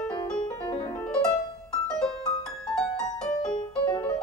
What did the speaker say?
(no speech)